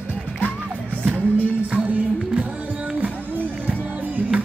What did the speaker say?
살림살이 마냥 그 자리.